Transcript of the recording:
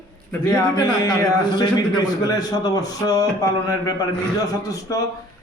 যে আমি আসলে মিরপুর স্কুলের শতবর্ষ পালনের ব্যাপারে নিজেও সন্তুষ্ট।